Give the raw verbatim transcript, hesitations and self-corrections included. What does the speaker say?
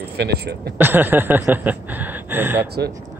Finish it. And that's it.